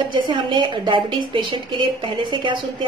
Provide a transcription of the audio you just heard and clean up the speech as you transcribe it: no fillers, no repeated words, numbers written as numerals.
जैसे हमने diabetes patient के लिए पहले से क्या सुनते